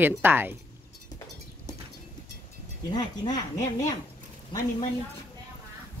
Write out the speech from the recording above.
เห็นตาย จีน่า จีน่า แนม แนม มานี่ มานี่